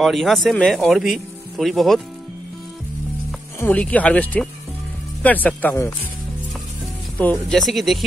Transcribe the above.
और यहाँ से मैं और भी थोड़ी बहुत मूली की हार्वेस्टिंग कर सकता हूँ। तो जैसे कि देखिए।